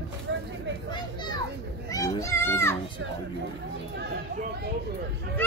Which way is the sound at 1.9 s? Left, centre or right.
Centre.